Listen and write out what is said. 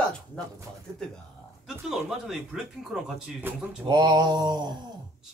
존나 높아 뜨뜨가. 뜨뜨는 얼마 전에 이 블랙핑크랑 같이 영상 찍었. 와.